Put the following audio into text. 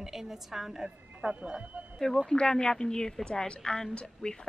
In the town of Puebla. So we're walking down the Avenue of the Dead and we